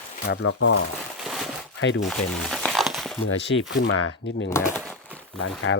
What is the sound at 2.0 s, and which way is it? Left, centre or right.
Crumpling, centre.